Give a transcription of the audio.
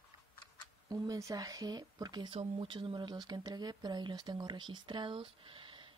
Un mensaje, porque son muchos números los que entregué, pero ahí los tengo registrados.